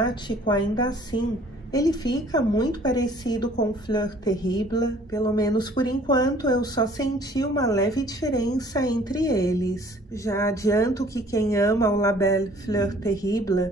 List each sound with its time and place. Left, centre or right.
0.0 s speech: centre